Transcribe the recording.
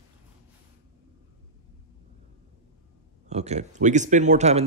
Okay, we can spend more time in